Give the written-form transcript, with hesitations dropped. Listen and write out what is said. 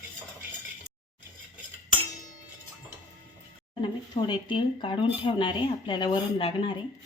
मी थोडे तीळ काढून ठेवणार आहे, आपल्याला वरून लागणार आहे.